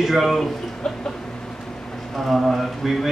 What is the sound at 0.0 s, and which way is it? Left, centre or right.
Speech, centre.